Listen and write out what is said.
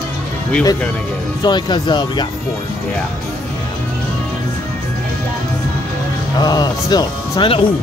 We were going to get it. It's only because we got 4. Yeah. Still, sign up. Ooh.